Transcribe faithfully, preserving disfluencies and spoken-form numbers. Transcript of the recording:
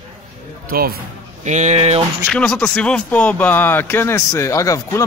טוב, ממשיכים לעשות את הסיבוב פה בכנס. אגב, כולם.